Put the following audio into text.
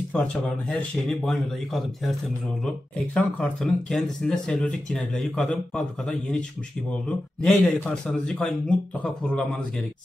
Parçalarını, her şeyini banyoda yıkadım, tertemiz oldu. Ekran kartının kendisinde selülozik tinerle yıkadım. Fabrikadan yeni çıkmış gibi oldu. Neyle yıkarsanız yıkayın mutlaka kurulamanız gerek.